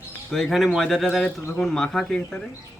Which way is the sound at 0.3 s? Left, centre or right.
Centre.